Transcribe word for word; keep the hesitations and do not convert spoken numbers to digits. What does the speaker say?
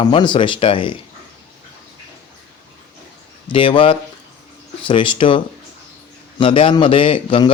ब्राह्मण श्रेष्ठ आहे. देवात श्रेष्ठ, नद्यांमध्ये गंगा.